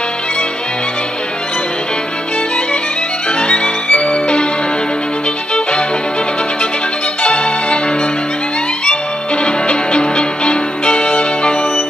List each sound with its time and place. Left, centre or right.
3.3 s music: left
5.5 s music: left
7.2 s music: left
8.8 s music: left